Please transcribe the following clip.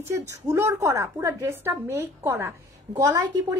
নিচে ঝুলর করা, পুরো ড্রেসটা মেক করা, গলায় কি।